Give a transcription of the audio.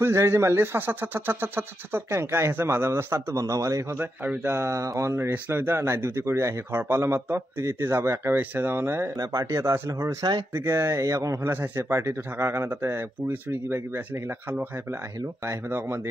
ফুল ঝাৰি মাৰিলে চট চট চট চট চট চট চট চটকৈ এনেকৈ আহি আছে, মাজে মাজে ষ্টাৰ্টটো বন্ধ হ'ব লাগি খোজে। আৰু এতিয়া অকণমান ৰেষ্ট লওঁ। এতিয়া নাইট ডিউটি কৰি আহি ঘৰ পালোঁ মাত্ৰ। গতিকে এতিয়া যাব একেবাৰে ইচ্ছা যোৱা নাই। মানে পাৰ্টি এটা আছিলে সৰু চাই, গতিকে এই অকণমান ফালে চাইছে পাৰ্টিটো থকাৰ কাৰণে তাতে পুৰি চুৰি কিবা কিবি আছিলে, সেইবিলাক খালোঁ, খাই পেলাই আহিলোঁ। আহি পেলাই অকণমান।